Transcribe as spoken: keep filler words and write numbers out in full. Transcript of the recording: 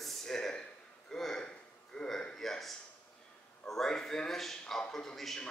Sit. Good, good, yes. All right, finish. I'll put the leash in my